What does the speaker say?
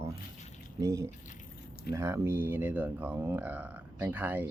นี่ นะฮะมีในส่วนของแตงไทย